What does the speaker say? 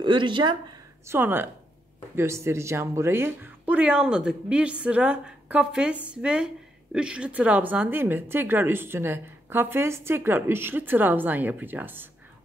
Öreceğim. Sonra göstereceğim burayı. Burayı anladık. Bir sıra kafes ve üçlü trabzan değil mi? Tekrar üstüne kafes, tekrar üçlü trabzan yapacağız.